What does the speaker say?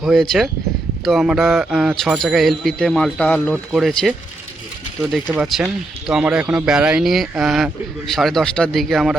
হয়েছে। তো আমরা 6 চাকা এলপিতে মালটা লোড করেছি, তো দেখতে পাচ্ছেন। তো আমরা এখনও বেড়াইনি, 10:30টার দিকে আমরা।